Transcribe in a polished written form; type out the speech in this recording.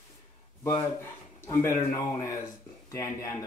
But I'm better known as Dan Dan the